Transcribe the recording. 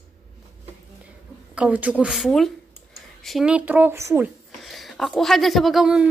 Cauciucuri full și nitro full. Acum haideți să băgăm un